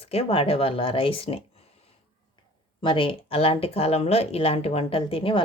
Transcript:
వాడేవాళ్ళు ఆ రైస్ని. మరి అలాంటి కాలంలో ఇలాంటి వంటలు తిని.